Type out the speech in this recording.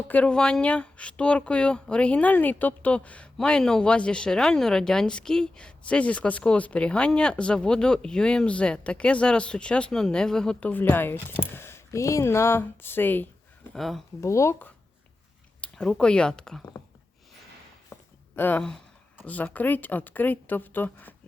Керування шторкою. Оригінальний, тобто маю на увазі, що реально радянський, це зі складського зберігання заводу ЮМЗ. Таке зараз сучасно не виготовляють. І на цей блок рукоятка. Закрить, відкрить, тобто.